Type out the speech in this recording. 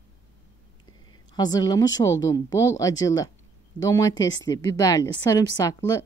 Hazırlamış olduğum bol acılı, domatesli, biberli, sarımsaklı.